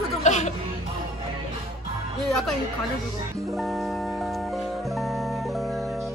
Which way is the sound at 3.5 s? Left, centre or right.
Centre.